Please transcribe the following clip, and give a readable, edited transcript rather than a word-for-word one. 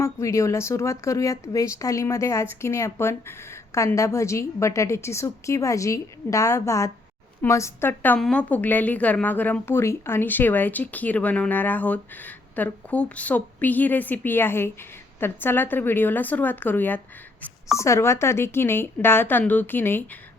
मग व्हिडिओला सुरुवात करूयात. व्हेज थालीमध्ये आज की नाही आपण कांदा भजी, बटाट्याची सुकी भाजी, डाळ भात, मस्त टम्म फुगलेली गरमागरम पुरी आणि शेवयाची खीर बनवणार आहोत. तर खूप सोपी ही रेसिपी आहे. तर चला तर व्हिडिओला सुरुवात करूयात. सर्वात आधी की नाही डाळ तांदूळ की नाही.